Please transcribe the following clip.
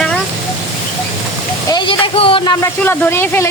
এই যে দেখুন আমরা চুলা ধরিয়ে ফেলে।